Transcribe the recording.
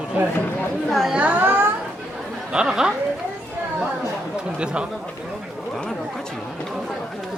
날아가? 근데 다 나는 못 가지.